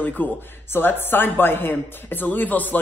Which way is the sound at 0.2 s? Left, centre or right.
Left.